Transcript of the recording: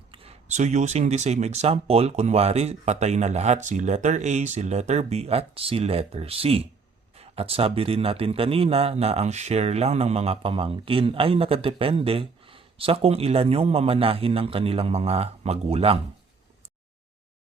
So using the same example, kunwari patay na lahat si letter A, si letter B at si letter C. At sabi rin natin kanina na ang share lang ng mga pamangkin ay nakadepende sa kung ilan yung mamanahin ng kanilang mga magulang.